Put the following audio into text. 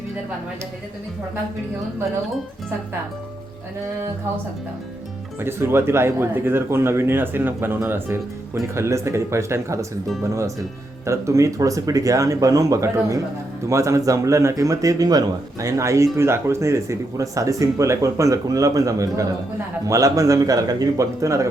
जर बनवायची असेल तर तुम्ही थोडका पीठ घेऊन बनवू शकता आणि खाऊ शकता. म्हणजे सुरुवातीला आई बोलते की जर कोण नवीन नवीन असेल ना, बनवणार असेल, कोणी खाल्लंच नाही कधी, फर्स्ट टाइम खात असेल, तो बनवत असेल, तर तुम्ही थोडंसं पीठ घ्या आणि बनवून बघा. तुम्ही बनवून बघा. तुम्हाला चांगलं जमलं ना की मग ते तुम्ही बनवा. आणि आई तुम्ही दाखवलीच नाही रेसिपी, पूर्ण साधी सिंपल आहे, कोण पण कोणाला पण जमेल करायला. कोणाला पण. मला पण जमेल करायला, कारण की मी बघतो ना आता.